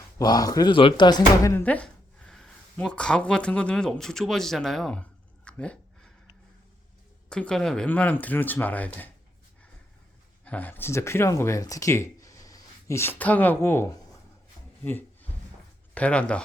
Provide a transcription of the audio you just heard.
와, 그래도 넓다 생각했는데 뭔가 가구 같은 거 넣으면 엄청 좁아지잖아요. 네? 그러니까는 웬만하면 들여놓지 말아야 돼. 아, 진짜 필요한 거 외에는. 특히 이 식탁하고 이 베란다.